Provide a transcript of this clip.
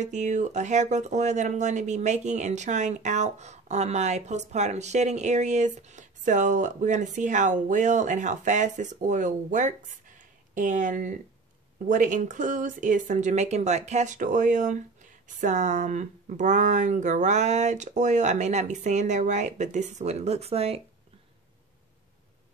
With you a hair growth oil that I'm going to be making and trying out on my postpartum shedding areas. So we're going to see how well and how fast this oil works. And what it includes is some Jamaican black castor oil, some Bhringraj oil. I may not be saying that right, but this is what it looks like.